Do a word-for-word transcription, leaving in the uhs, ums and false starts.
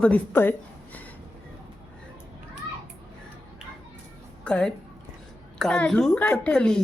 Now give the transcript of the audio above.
दिसतंय काय? काजू कतली.